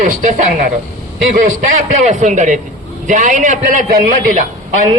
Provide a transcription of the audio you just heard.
गोष्ट सांगणार आहोत. ती गोष्ट आहे आपल्या वसुंधरेची, ज्या आईने आपल्याला जन्म दिला, अन्न.